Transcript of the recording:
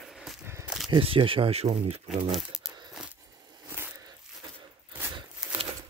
Heç yaşayış olmayıb buralarda.